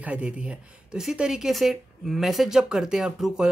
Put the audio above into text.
दिखाई देती है। तो इसी तरीके से मैसेज जब करते हैं आप ट्रू कॉलर।